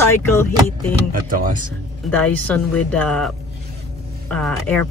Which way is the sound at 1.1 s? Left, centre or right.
Right.